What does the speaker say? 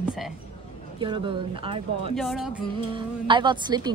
여러분, I bought sleeping.